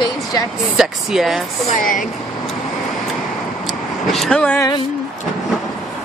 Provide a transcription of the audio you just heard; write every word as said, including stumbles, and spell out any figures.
Jacket. Sexy ass. Swag. Chillin'.